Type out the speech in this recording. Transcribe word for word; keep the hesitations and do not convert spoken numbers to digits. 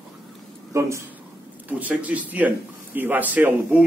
Doncs potser existien i va ser el boom.